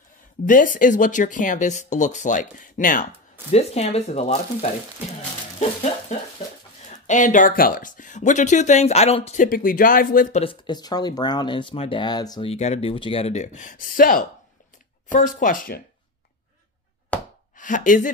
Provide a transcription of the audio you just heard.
This is what your canvas looks like. Now, this canvas is a lot of confetti and dark colors, which are two things I don't typically jive with, but it's Charlie Brown and it's my dad, so you got to do what you got to do. So, first question. Is it